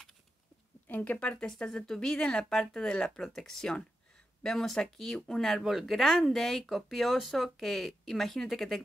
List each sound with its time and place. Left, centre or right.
0.8 s speech: left
1.6 s speech: left; by 5.6 s centre
5.6 s speech: centre
6.2 s speech: centre